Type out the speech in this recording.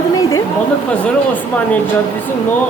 Adı neydi? Balıkpazarı Osmaniye Caddesi No.